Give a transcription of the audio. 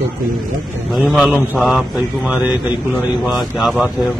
नहीं मालूम साहब, कहीं को मारे, कहीं को लड़ाई हुआ, क्या बात है।